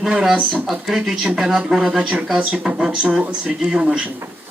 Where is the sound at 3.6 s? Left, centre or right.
Centre.